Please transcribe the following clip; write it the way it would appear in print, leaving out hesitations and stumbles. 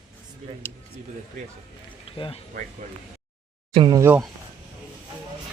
એ બધા સ્પ્રે છે. White gold. નું જો.